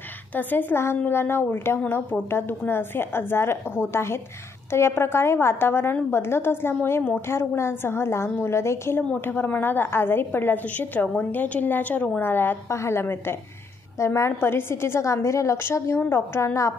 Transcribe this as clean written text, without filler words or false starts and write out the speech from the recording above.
तसेच लहान मुलांना उलट्या होणं, पोटात दुखणं असे आजार होत आहेत. तर या प्रकारे वातावरण बदलत असल्यामुळे मोठ्या रुग्णांसह लहान मुलं देखील मोठ्या प्रमाणात आजारी पडल्याचं चित्र गोंदिया जिल्ह्याच्या रुग्णालयात पाहायला मिळत आहे. दरम्यान परिस्थितीचं गांभीर्य लक्षात घेऊन डॉक्टरांना.